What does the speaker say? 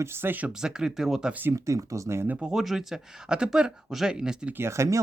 Все, щоб закрити рота всім тим, хто з нею не погоджується. А тепер уже і настільки охамела.